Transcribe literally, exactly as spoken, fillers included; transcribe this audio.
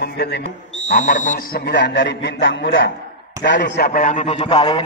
Nomor punggung sembilan dari Bintang Muda. Kali siapa yang dituju kali ini?